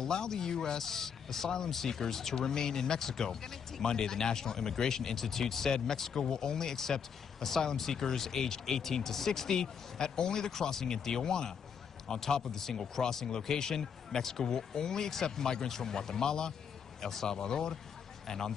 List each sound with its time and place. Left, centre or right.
0.0 s speech: left
9.5 s speech: left
12.5 s speech: centre